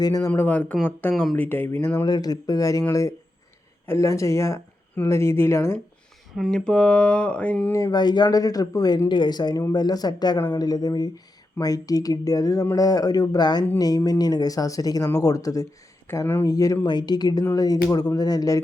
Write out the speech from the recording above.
പിന്നെ നമ്മുടെ വർക്ക് മൊത്തം കംപ്ലീറ്റ് ആയി. പിന്നെ നമ്മൾ ട്രിപ്പ് കാര്യങ്ങൾ എല്ലാം ചെയ്യുക എന്നുള്ള രീതിയിലാണ്. ഇനിയിപ്പോൾ ഇനി വൈകാണ്ടൊരു ട്രിപ്പ് വരുന്നുണ്ട് ഗൈസ്. അതിന് മുമ്പ് എല്ലാം സെറ്റാക്കണം. കണ്ടില്ലേ, ഇതേമാതിരി മൈറ്റി കിഡ്, അത് നമ്മുടെ ഒരു ബ്രാൻഡ് നെയിം തന്നെയാണ് ഗൈസ് ആസിലേക്ക് നമ്മൾ കൊടുത്തത്. കാരണം ഈ ഒരു മൈറ്റി കിഡ് എന്നുള്ള രീതി കൊടുക്കുമ്പോൾ തന്നെ എല്ലാവർക്കും.